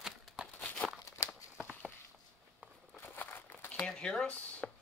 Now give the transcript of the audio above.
Can't hear us?